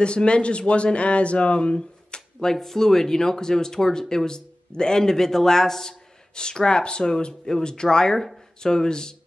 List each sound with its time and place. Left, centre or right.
0.0 s a man's voice: left
2.5 s speech: centre
6.3 s speech: left